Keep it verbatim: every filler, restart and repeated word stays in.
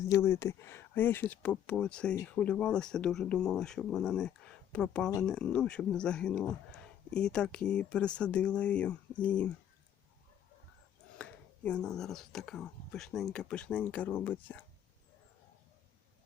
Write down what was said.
Розділити. А я щось по, по цей хвилювалася, дуже думала, щоб вона не пропала, не, ну, щоб не загинула. І так і пересадила її. її. І вона зараз така пишненька, пишненька робиться.